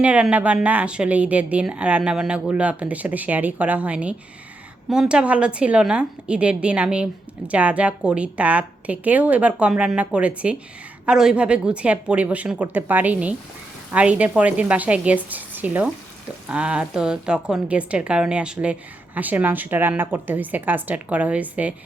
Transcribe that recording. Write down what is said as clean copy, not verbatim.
রান্নাবান্না আসলে ঈদের দিন রান্নাবান্নাগুলো আপনাদের সাথে শেয়ারই করা হয়নি, মনটা ভালো ছিল না। ঈদের দিন আমি যা যা করি তার থেকেও এবার কম রান্না করেছি, আর ওইভাবে গুছিয়ে পরিবেশন করতে পারিনি। আর ঈদের পরের দিন বাসায় গেস্ট ছিল, তো তখন গেস্টের কারণে আসলে হাঁসের মাংসটা রান্না করতে হয়েছে, কাস্টার্ড করা হয়েছে।